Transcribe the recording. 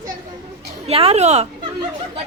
ಯಾರು?